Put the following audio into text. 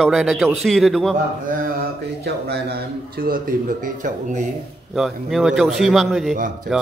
Chậu này là chậu xi thôi đúng không? Vâng, cái chậu này là em chưa tìm được cái chậu ưng ý. Rồi, nhưng mà chậu xi măng thôi gì? Vâng,